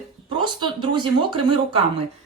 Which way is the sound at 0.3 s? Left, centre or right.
Centre.